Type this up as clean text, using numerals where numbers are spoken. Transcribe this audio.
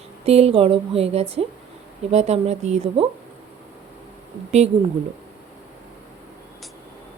তেল গরম হয়ে গেছে, এবার আমরা দিয়ে দেবো বেগুনগুলো।